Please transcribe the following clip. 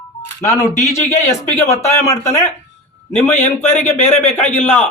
ನಾನು ಡಿಜಿಗೆ, ಎಸ್ಪಿಗೆ ಒತ್ತಾಯ ಮಾಡ್ತಾನೆ, ನಿಮ್ಮ ಎನ್ಕ್ವೈರಿಗೆ ಬೇರೆ ಬೇಕಾಗಿಲ್ಲ.